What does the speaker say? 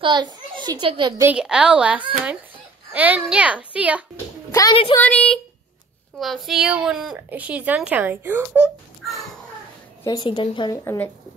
Because she took the big L last time. And yeah, see ya. Count to 20! Well, see you when she's done counting. Did I say done counting? I meant.